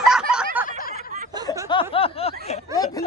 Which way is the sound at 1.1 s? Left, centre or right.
Centre.